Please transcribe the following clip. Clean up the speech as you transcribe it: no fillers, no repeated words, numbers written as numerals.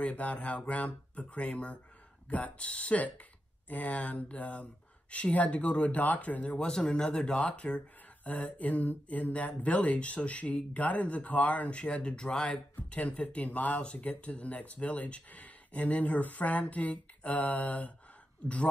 About how Grandpa Kramer got sick and she had to go to a doctor, and there wasn't another doctor in that village. So she got into the car and she had to drive 10, 15 miles to get to the next village. And in her frantic drive,